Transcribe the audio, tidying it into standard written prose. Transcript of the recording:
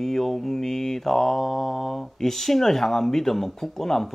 옵니다. 이 신을 향한 믿음은 굳건한.